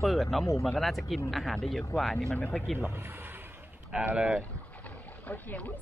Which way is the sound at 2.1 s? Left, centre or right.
Left.